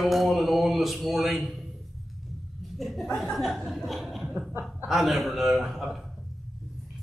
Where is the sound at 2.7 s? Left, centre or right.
Centre.